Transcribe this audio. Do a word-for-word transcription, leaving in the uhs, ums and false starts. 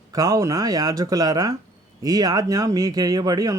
కావున యాజకులారా, ఈ ఆజ్ఞ మీకేయబడి.